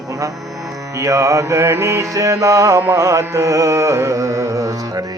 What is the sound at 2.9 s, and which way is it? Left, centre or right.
Carnatic music, right.